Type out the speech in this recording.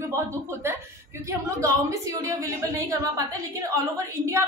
बहुत दुख होता है क्योंकि हम लोग गाँव में COD available नहीं करवा पाते, लेकिन ऑल ओवर इंडिया।